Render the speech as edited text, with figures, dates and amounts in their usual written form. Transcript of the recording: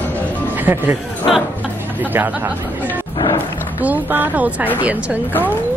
去加场。 Blue Bottle 踩点成功。